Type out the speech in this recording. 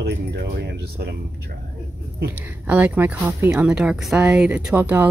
Leave them doughy and just let them dry. I like my coffee on the dark side. $12.